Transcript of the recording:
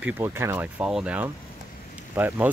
People kind of like fall down, but most